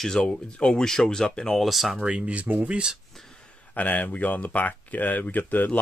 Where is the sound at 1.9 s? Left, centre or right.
Centre.